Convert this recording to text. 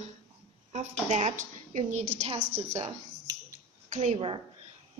After that, you need to test the cleaver.